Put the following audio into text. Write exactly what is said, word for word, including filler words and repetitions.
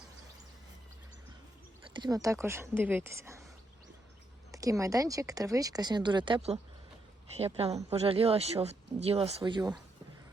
Потрібно також дивитися. Такий майданчик, травичка, сьогодні дуже тепло. Я прямо пожаліла, що вділа свою.